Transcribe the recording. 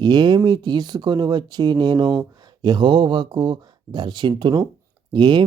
ఏమి తీసుకొని వచ్చి నేను యెహోవాకు దర్శింతును? ఏ?